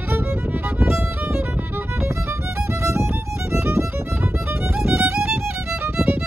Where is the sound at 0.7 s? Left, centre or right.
Right.